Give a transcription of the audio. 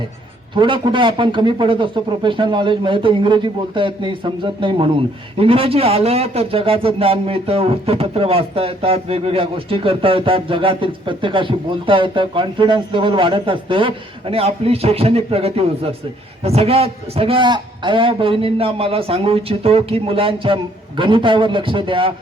थोडं कुठे आपण कमी पडत असतो प्रोफेशनल नॉलेजमध्ये, तर इंग्रजी बोलता येत नाही, समजत नाही म्हणून. इंग्रजी आलं तर जगाचं ज्ञान मिळतं, वृत्तपत्र वाचता येतात, वेगवेगळ्या गोष्टी करता येतात, जगातील प्रत्येकाशी बोलता येतं, कॉन्फिडन्स लेवल वाढत असते आणि आपली शैक्षणिक प्रगती होत असते. तर सगळ्या सगळ्या आया बहिणींना मला सांगू इच्छितो की मुलांच्या गणितावर लक्ष द्या.